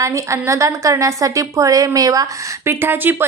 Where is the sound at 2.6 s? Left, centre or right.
Right.